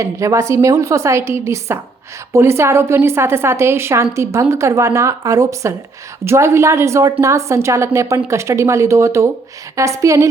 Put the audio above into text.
રહેવાસી મેહુલ સોસાયટી, ડીસા. પોલીસે આરોપીઓની સાથે સાથે શાંતિ ભંગ કરવાના આરોપસર જોય વિલા રિઝોર્ટના સંચાલકને પણ કસ્ટડીમાં લીધો હતો. એસપી અનિલ.